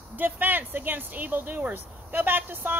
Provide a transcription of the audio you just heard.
Defense against evildoers. Go back to Psalm.